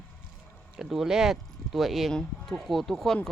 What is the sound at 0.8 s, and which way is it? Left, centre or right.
Speech, centre.